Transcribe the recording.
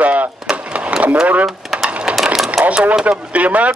A mortar. Also with the American.